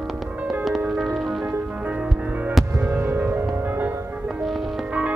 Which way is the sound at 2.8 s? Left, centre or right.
Right.